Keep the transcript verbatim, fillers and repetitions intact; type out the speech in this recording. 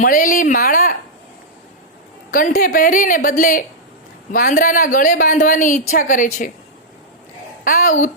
મળેલી માળા કંઠે પહેરીને બદલે વાંદરાના ગળે બાંધવાની ઈચ્છા કરે છે. આ.